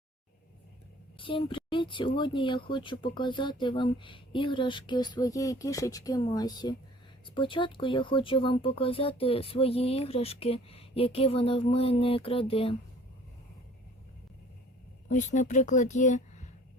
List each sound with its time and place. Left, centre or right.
1.2 s speech: centre
15.1 s speech: left